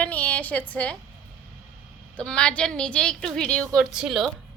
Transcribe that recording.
নিয়ে এসেছে। তো মারজান নিজেই একটু ভিডিও করছিল।